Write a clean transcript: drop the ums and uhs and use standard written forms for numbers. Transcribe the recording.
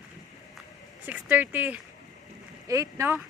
6:38, no?